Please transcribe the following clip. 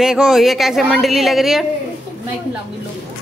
देखो ये कैसे मंडली लग रही है। मैं खिलाऊंगी लोग।